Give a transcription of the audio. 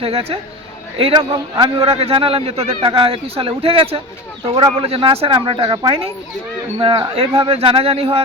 উঠে গেছে। এইরকম আমি ওরাকে জানালাম যে তোদের টাকা 21 সালে উঠে গেছে। তো ওরা বলে যে না স্যার, আমরা টাকা পাইনি। এইভাবে জানাজানি হওয়া।